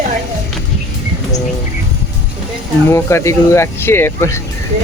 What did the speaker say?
म कतिको રાખીએ પણ.